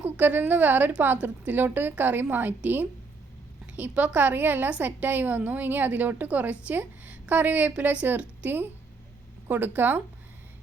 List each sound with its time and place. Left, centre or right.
0.0 s a woman's voice: right
3.8 s a woman's voice: right